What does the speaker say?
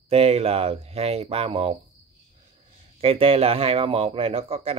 TL231. Cây TL231 này nó có cái.